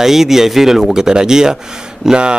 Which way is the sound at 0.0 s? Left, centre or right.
Centre.